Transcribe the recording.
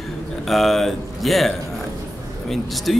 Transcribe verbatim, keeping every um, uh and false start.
Uh, yeah, I mean, just do